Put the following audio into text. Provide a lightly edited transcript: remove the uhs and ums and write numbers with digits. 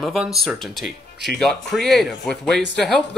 Of uncertainty. She got creative with ways to help.